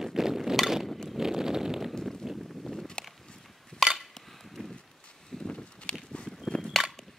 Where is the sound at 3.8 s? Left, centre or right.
Centre.